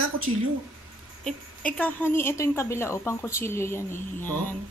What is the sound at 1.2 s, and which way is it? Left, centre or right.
A woman's voice, centre.